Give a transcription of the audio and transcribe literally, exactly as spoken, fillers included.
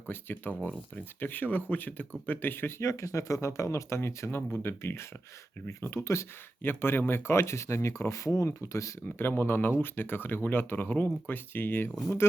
Якості товару. В принципі, якщо ви хочете купити щось якісне, то, напевно ж, там і ціна буде більша. Ну, тут ось є перемикач ось на мікрофон, тут ось прямо на наушниках регулятор громкості є. Ну, де.